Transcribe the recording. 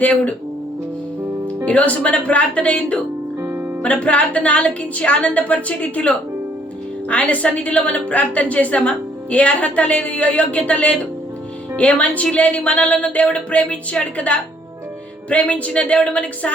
దేవుడు ఈరోజు మన ప్రార్థన ఎందు మన ప్రార్థన ఆలకించి ఆనందపరిచే రీతిలో ఆయన సన్నిధిలో మనం ప్రార్థన చేసామా? ఏ అర్హత లేదు, ఏ యోగ్యత లేదు, ఏ మంచి లేని మనలను దేవుడు ప్రేమించాడు కదా. ప్రేమించిన దేవుడు మనకు.